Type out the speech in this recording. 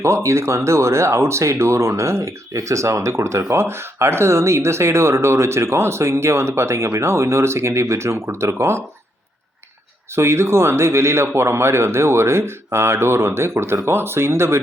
இதுக்கு வந்து ஒரு out side door ஒன்று எக்ஸஸாக வந்து கொடுத்துருக்கோம். அடுத்தது வந்து இந்த சைடு ஒரு டோர் வச்சுருக்கோம். ஸோ இங்கே வந்து பார்த்தீங்க அப்படின்னா இன்னொரு செகண்டரி பெட்ரூம் கொடுத்துருக்கோம். ஸோ இதுக்கும் வந்து வெளியில் போகிற மாதிரி வந்து ஒரு டோர் வந்து கொடுத்துருக்கோம். ஸோ இந்த பெட்.